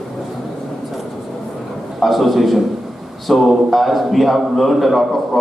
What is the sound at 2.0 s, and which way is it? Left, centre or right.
A man's voice, centre.